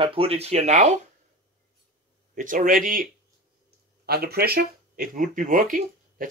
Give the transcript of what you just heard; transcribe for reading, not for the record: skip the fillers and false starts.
I put it here now, it's already under pressure. It would be working.